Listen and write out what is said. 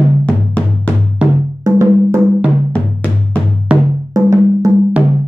(no speech)